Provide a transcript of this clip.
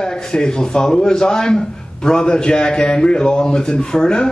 Back, faithful followers. I'm Brother Jack Angry, along with Inferna.